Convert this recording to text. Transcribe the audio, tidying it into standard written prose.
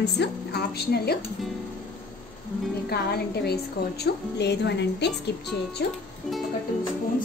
Optional, మీకు కావాలంటే వేసుకోవచ్చు, లేదు అని అంటే స్కిప్ చేయొచ్చు. ఒక 2 స్పూన్స్.